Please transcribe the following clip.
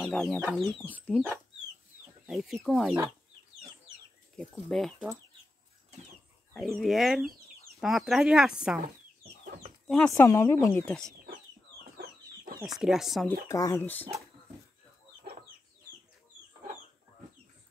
A galinha tá ali com os pintos. Aí ficam aí, ó. Que é coberto, ó. Aí vieram. Estão atrás de ração. Tem ração não, viu, bonitas? As criação de Carlos.